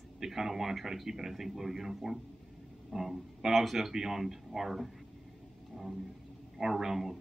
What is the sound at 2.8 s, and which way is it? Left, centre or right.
Music, centre.